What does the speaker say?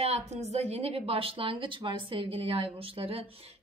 Hayatınızda yeni bir başlangıç var sevgili yay burçları.